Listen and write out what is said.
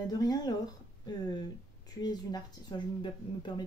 De rien, Laure. Tu es une artiste. Enfin, je me permets.